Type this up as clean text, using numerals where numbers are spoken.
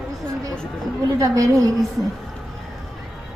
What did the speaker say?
পিছন দিয়ে গুলিটা বের হয়ে গেছে।